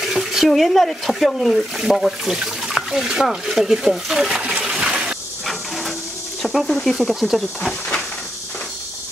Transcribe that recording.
지우 옛날에 젖병 먹었지? 응, 애기 때. 젖병 뜯기 있으니까 진짜 좋다.